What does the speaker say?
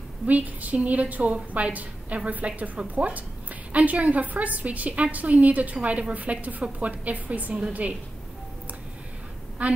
Week, she needed to write a reflective report. And during her first week, she actually needed to write a reflective report every single day. And